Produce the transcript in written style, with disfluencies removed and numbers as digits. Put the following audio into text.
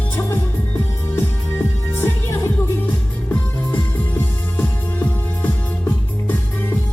정말 자기야 행복이.